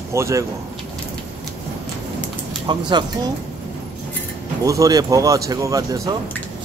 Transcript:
버 제거. 황삭 후 모서리에 버가 제거가 돼서.